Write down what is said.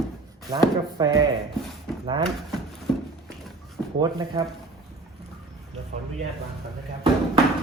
ร้านกาแฟ ร้าน โฮสนะครับ เดี๋ยวขออนุญาตวางก่อนนะครับ